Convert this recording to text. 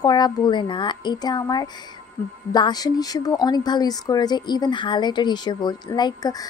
করা বলে না, এটা আমার ব্লাশন হিসেবেও অনেক ভালো ইউজ করা যায়, ইভেন হাইলাইটার হিসেবেও। লাইক।